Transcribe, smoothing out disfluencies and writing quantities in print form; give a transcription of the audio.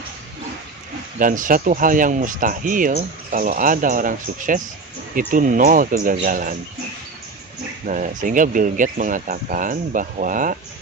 Dan suatu hal yang mustahil kalau ada orang sukses itu nol kegagalan. Nah, sehingga Bill Gates mengatakan bahwa